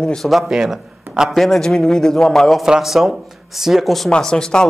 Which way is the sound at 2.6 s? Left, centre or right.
Centre.